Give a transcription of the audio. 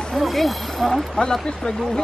Okay. Oo. Lapis, may guhit.